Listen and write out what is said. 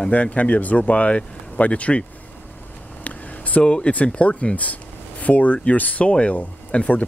And then can be absorbed by the tree. So it's important for your soil and for the